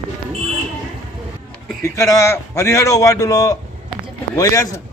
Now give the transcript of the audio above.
ఇక్కడ 17వ వార్డులో వైఎస్.